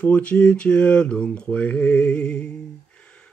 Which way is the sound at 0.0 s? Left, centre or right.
Centre.